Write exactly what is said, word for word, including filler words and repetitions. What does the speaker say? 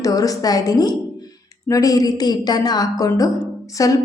ತೋರಿಸ್ತಾ ಇದ್ದೀನಿ. ನೋಡಿ, ಈ ರೀತಿ ಹಿಟ್ಟನ್ನು ಹಾಕ್ಕೊಂಡು ಸ್ವಲ್ಪ.